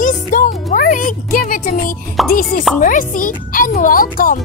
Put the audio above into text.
Don't worry, give it to me. This is Mercy and welcome.